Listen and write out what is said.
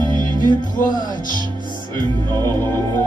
Не плачь, сынок.